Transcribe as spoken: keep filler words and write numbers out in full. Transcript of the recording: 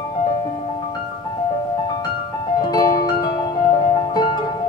(no speech)